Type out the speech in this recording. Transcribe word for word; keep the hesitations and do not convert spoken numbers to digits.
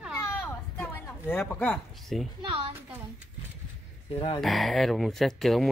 No, está bueno. De allá para acá. Sí. No, así está bueno. Será. Pero muchachos, quedó muy